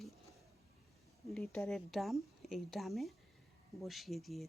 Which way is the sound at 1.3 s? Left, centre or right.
Centre.